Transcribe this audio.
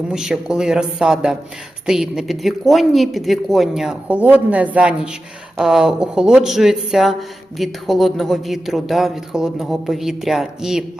Тому що коли розсада стоїть на підвіконні, підвіконня холодне, за ніч охолоджується від холодного вітру, да, від холодного повітря, і